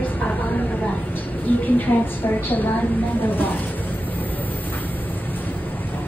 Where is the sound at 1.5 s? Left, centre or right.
Left.